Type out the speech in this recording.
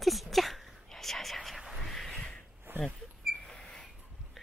ちゃん。よしよしよし。うん。